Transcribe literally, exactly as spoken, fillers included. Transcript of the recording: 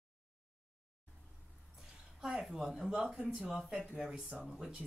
Hi everyone, and welcome to our February song, which is